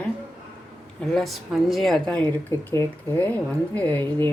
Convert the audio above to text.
நல்லா ஸ்பஞ்சியாக தான் இருக்குது கேக்கு. வந்து இது.